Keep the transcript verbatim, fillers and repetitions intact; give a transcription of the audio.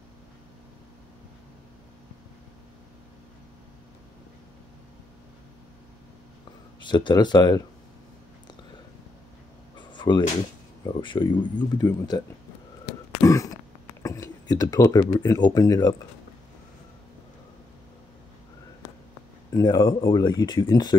Set that aside for later. I will show you what you'll be doing with that. Get the pillow paper and open it up. Now I would like you to insert.